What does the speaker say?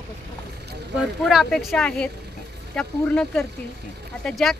भरपूर अपेक्षा आहेत, त्या पूर्ण करतील. आता ज्या